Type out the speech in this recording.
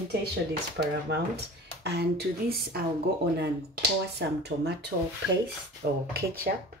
Presentation is paramount, and to this I'll go on and pour some tomato paste or ketchup.